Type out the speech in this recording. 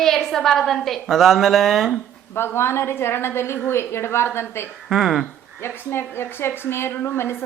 ಏರಿಸಬಾರದಂತೆ. ಅದಾದ್ಮೇಲೆ? ಭಗವಾನರ ಚರಣದಲ್ಲಿ ಹೂ ಇಡಬಾರ್ದಂತೆ. ಯಕ್ಷ ಯಕ್ಷಿಣಿಯರನ್ನು.